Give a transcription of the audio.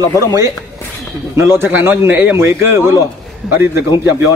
လ်ုဖၧၩ့မွဲ နလီၩဆၧချဲၩ့နီၪ နအဲၪမွဲကၧဝ့ၫလီၫ။ အဲ့ဒီစကားပြန်ပြော။